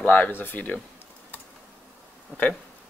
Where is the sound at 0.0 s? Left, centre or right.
Left.